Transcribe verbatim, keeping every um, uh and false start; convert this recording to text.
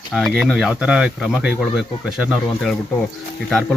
ಆ, ಏನು ಯಾವ ಥರ ಕ್ರಮ ಕೈಗೊಳ್ಳಬೇಕು ಕ್ರಷರ್ನವರು ಅಂತ ಹೇಳ್ಬಿಟ್ಟು ಈ ಟಾರ್ಪಲ್.